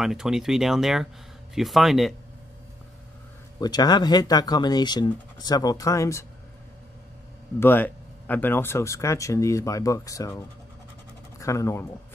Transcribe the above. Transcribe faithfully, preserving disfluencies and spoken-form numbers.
Find a twenty-three down there. If you find it, which I have hit that combination several times, but I've been also scratching these by book, so kind of normal.